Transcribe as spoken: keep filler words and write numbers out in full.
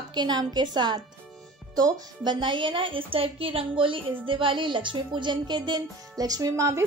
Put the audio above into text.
आपके नाम के साथ। तो बनाइए ना इस टाइप की रंगोली इस दिवाली लक्ष्मी पूजन के दिन, लक्ष्मी माँ भी।